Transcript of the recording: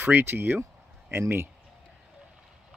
Free to you and me.